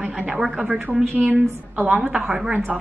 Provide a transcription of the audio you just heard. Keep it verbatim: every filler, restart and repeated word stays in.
A network of virtual machines, along with the hardware and software.